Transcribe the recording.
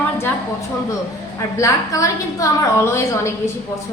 আমার যা পছন্দ, আর ব্ল্যাক কালার কিন্তু আমার অলওয়েজ অনেক বেশি পছন্দ।